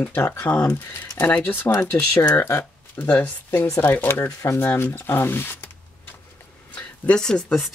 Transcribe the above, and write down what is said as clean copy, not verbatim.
.com, and I just wanted to share the things that I ordered from them. This is the